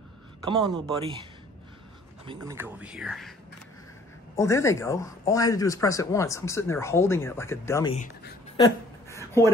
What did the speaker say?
Come on, little buddy. Let me go over here. Oh, there they go. All I had to do is press it once. I'm sitting there holding it like a dummy. What?